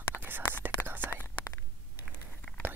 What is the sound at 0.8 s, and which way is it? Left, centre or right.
Whispering, left.